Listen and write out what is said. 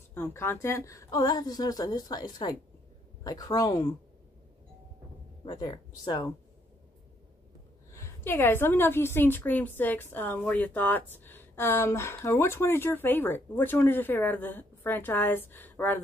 Content. Oh, that I just noticed that it's like chrome right there. So yeah, guys, let me know if you've seen Scream 6. What are your thoughts? Or which one is your favorite? Which one is your favorite out of the franchise or out of